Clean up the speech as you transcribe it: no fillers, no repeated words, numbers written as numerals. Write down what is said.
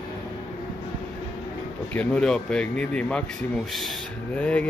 Το καινούριο παιχνίδι Maximus.